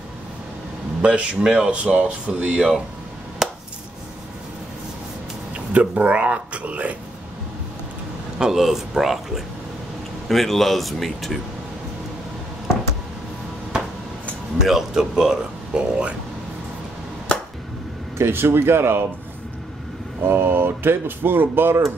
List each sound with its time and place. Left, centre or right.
1.0 s speech: right
3.4 s chopping: centre
5.7 s speech: right
8.4 s a man's voice: centre
14.6 s speech: centre
18.1 s speech: right
20.2 s speech: right